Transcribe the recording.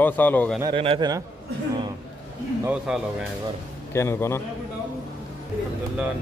9 साल हो गए ना रहना ऐसे ना, हाँ 9 साल हो गए हैं इस बार कहने को ना। अल्हम्दुलिल्लाह।